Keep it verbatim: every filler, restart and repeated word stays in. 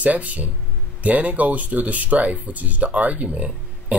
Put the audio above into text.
Deception. Then it goes through the strife, which is the argument. And